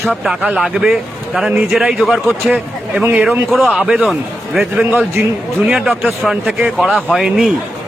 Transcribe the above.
সব টাকা লাগবে তারা নিজেরাই জোগাড় করছে এবং এরম কোনো আবেদন West Bengal junior doctors front থেকে করা হয়নি।